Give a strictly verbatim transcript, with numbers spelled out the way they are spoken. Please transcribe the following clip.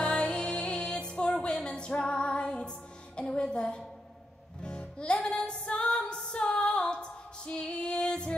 Fights for women's rights, and with a lemon and some salt, she is.